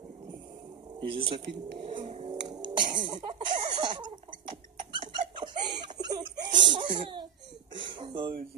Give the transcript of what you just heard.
You're just laughing? Oh.